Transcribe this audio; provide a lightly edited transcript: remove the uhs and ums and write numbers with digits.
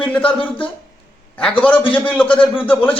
নেতার বিরুদ্ধে? একবারও বিজেপির লোকেদের বিরুদ্ধে বলেছে?